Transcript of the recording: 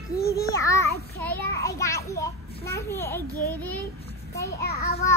Gidi.